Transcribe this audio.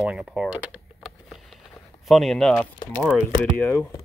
Falling apart. Funny enough, tomorrow's video,